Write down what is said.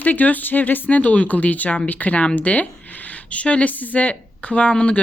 De göz çevresine de uygulayacağım bir kremdi. Şöyle size kıvamını